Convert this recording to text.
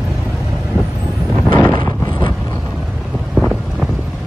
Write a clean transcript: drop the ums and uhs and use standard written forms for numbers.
(no speech)